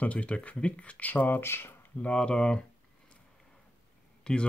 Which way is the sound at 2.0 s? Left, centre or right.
Left.